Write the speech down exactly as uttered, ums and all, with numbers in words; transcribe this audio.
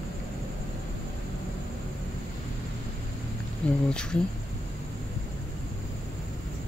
Level three.